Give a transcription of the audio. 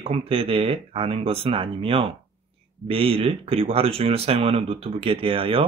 컴퓨터에 대해 아는 것은 아니며 매일 그리고 하루 종일 사용하는 노트북에 대하여.